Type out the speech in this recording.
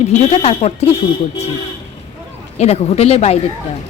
ভিডিওটা তারপর থেকে শুরু করছি। এ দেখো হোটেলের বাইরেরটা।